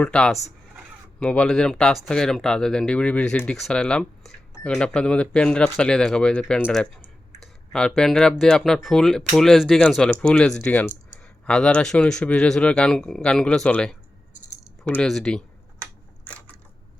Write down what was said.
Touch, মোবাইলে যেরকম touch থাকে এরকম টাচ। দেন DVD VCD disk চালাইলাম। এখন আপনাদের মধ্যে পেন ড্রাইভ চালিয়ে দেখাবো। এই যে পেন ড্রাইভ, আর পেন ড্রাইভ দিয়ে আপনার ফুল ফুল এইচডি গান চলে, ফুল এইচডি গান, 1080 1920 রেজুলের গানগুলো চলে ফুল এইচডি।